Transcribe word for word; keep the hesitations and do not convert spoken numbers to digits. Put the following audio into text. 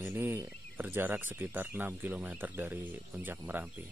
Ini berjarak sekitar enam kilometer dari puncak Merapi.